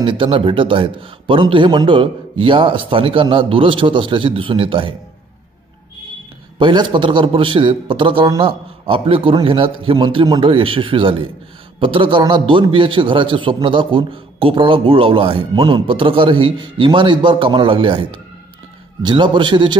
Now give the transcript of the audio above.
नेत्यांना भेटत आहेत, परंतु हे मंडळ या स्थानिकांना दूरच ठेवत असल्याचे दिसून येत आहे. पहिल्याच पत्रकार परिषदेत पत्रकारांना आपले करून घेण्यात हे मंत्रिमंडळ यशस्वी झाले. पत्रकारांना 2 BHK घराचे स्वप्न दाखवून कोपराला गूळ लावला आहे, म्हणून पत्रकारही इमान इतबार कामाला लागले आहेत. जिल्हा परिषदेचे.